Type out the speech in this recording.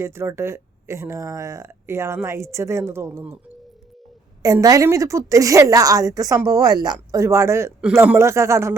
വിജയത്തിലോട്ട് പിന്നെ ഇയാളെ നയിച്ചത് എന്ന് തോന്നുന്നു. എന്തായാലും ഇത് പുത്തിരിയല്ല, ആദ്യത്തെ സംഭവമല്ല. ഒരുപാട് നമ്മളൊക്കെ കണ്ടിട്ടുണ്ട്.